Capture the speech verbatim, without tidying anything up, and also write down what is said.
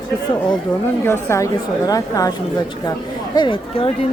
Katkısı olduğunun göstergesi olarak karşımıza çıkar. Evet, gördüğünüz